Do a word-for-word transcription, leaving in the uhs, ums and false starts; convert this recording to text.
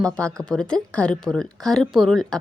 நம்ம பார்க்க போகிறது கருப்பொருள். கருப்பொருள்.